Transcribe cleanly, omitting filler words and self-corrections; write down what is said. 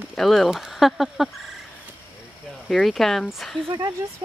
A little. Here he comes. He's like, I just